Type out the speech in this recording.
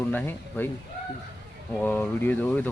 નહીં ભાઈ. વિડીયો જોવો હોય તો.